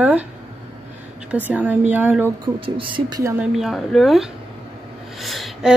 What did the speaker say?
Je sais pas s'il y en a mis un l'autre côté aussi, puis il y en a mis un là.